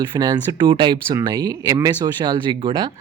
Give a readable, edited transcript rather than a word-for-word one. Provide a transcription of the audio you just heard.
Finance 2 types ఉన్నాయి. MA సోషియాలజీకి కూడా.